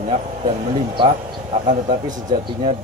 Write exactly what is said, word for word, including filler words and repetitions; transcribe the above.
Banyak dan melimpah, akan tetapi sejatinya.